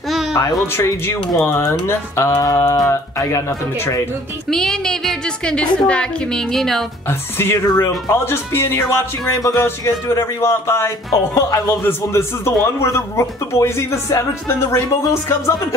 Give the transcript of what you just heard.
I will trade you one. I got nothing to trade. Me and Navy are just going to do some vacuuming, you know. A theater room. I'll just be in here watching Rainbow Ghost. You guys do whatever you want. Bye. Oh, I love this one. This is the one where the boys eat the sandwich and then the Rainbow Ghost comes up and...